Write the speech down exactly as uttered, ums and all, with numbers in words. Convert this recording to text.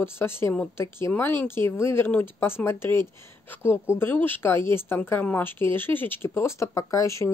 Вот совсем вот такие маленькие. Вывернуть, посмотреть шкурку брюшка, есть там кармашки или шишечки, просто пока еще не.